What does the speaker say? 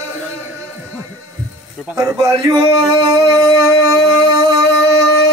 હરબારીઓ.